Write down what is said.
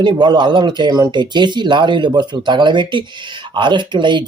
వాళ్ళు అల్లర్లు చేయమంటే చేసి లారీలు బస్సులు తగలబెట్టి అరెస్టులై.